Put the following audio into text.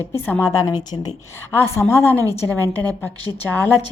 చెప్పి సమాధానం ఇచ్చింది. ఆ సమాధానం ఇచ్చిన వెంటనే పక్షి చాలా.